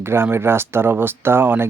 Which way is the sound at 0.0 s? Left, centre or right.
Right.